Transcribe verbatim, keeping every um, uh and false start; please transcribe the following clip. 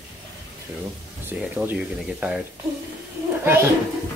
Two. See, I told you you were gonna get tired. Wait.